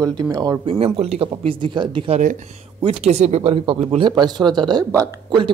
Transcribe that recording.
Quality में और premium quality का पपीज दिखा रहे हैं। विथ कैसे पेपर भी पपीबल है। प्राइस थोड़ा ज़्यादा है बट क्वालिटी।